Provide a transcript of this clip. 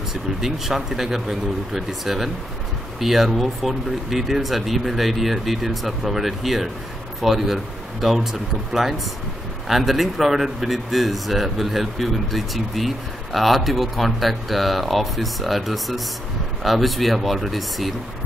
Building, Shantinagar, Bengaluru 27. PRO phone details and email ID details are provided here for your doubts and complaints. And the link provided beneath this will help you in reaching the RTO contact office addresses, which we have already seen.